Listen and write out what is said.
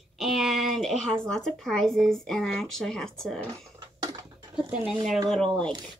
And it has lots of prizes, and I actually have to put them in their little, like,